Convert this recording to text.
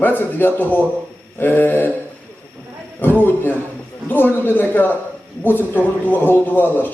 29 грудня. Друга людина, яка буцімто голодувала.